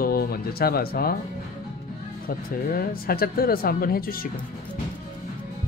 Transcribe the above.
먼저 잡아서 커트를 살짝 들어서 한번 해주시고.